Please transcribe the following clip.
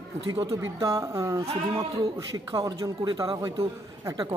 পুঁথিগত বিদ্যা শুধুমাত্র শিক্ষা অর্জন করে তারা হয়তো একটা।